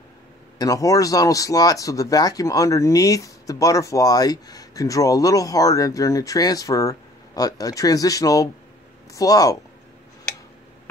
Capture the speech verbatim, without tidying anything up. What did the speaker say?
In a horizontal slot so the vacuum underneath the butterfly can draw a little harder during the transfer, uh, a transitional flow.